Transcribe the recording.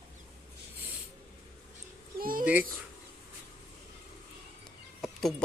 देख, अब तो।